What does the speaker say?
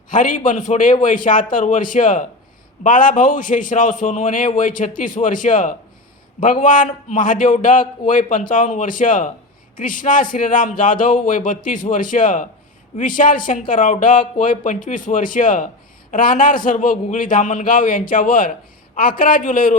हरी बनसोडे वय 76 वर्ष, बाळाभाऊ शेषराव सोनवणे वय 36 वर्ष, भगवान महादेव डक वय 55 वर्ष, कृष्णा श्रीराम जाधव वय 32 वर्ष, विशाल शंकरराव डक वय 25 वर्ष, राहणार सर्व गुगळी धामणगाव यांच्यावर 11 जुलै.